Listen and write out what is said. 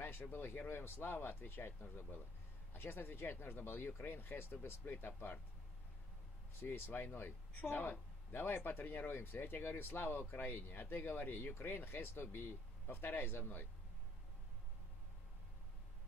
Раньше было «Героям слава» отвечать нужно было. А сейчас отвечать нужно было «Ukraine has to be split apart». В связи с войной. Шо? Давай, давай потренируемся. Я тебе говорю «Слава Украине», а ты говори «Ukraine has to be». Повторяй за мной.